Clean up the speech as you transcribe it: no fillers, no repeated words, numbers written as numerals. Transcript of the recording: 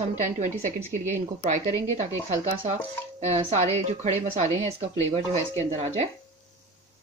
हम 10-20 सेकंड्स के लिए इनको फ्राई करेंगे ताकि एक हल्का सा सारे जो खड़े मसाले हैं इसका फ्लेवर जो है इसके अंदर आ जाए।